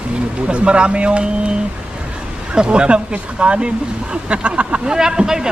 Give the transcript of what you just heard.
Mas marami yung ulam kaysa kanin. Nahirapan kayo.